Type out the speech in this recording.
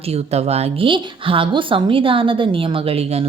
ಶಾಂತಿಯುತವಾಗಿ ಹಾಗೂ ಸಂವಿಧಾನದ ನಿಯಮಗಳಿಗನು.